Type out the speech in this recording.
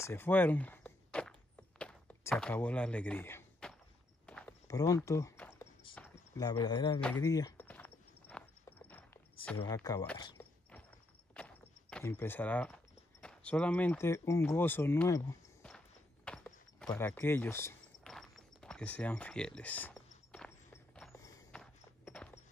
Se fueron, se acabó la alegría. Pronto la verdadera alegría se va a acabar. Empezará solamente un gozo nuevo para aquellos que sean fieles.